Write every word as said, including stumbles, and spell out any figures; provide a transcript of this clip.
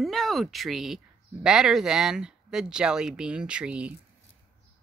No tree better than the jelly bean tree.